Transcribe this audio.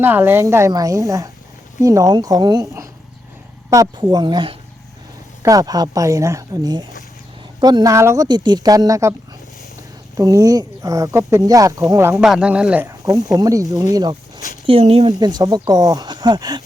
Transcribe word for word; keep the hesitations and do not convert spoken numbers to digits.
หน้าแล้งได้ไหมนะ นี่หนองของ ป้าพวงนะ กล้าพาไปนะตอนนี้ ก็นาเราก็ติดติดๆกันนะครับ ตรงนี้เอ่อก็เป็นญาติของหลังบ้านทั้งนั้นแหละ ของผมไม่ได้อยู่ตรงนี้หรอก ที่ตรงนี้มันเป็นสปก.